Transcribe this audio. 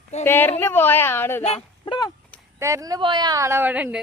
തെരഞ്ഞു പോയ ആളിതാ, തെരഞ്ഞു പോയ ആളവിടെ ഉണ്ട്.